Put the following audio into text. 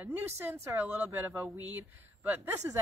nuisance or a little bit of a weed, but this is